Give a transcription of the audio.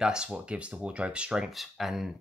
That's what gives the wardrobe strength and